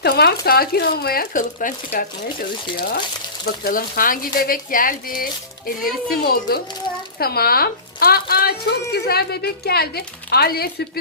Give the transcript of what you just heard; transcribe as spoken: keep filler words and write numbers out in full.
Tamam, sakin olmaya, kalıptan çıkartmaya çalışıyor. Bakalım hangi bebek geldi? Elleri sim oldu. Tamam. Aa, çok güzel bebek geldi. Aliye sürpriz.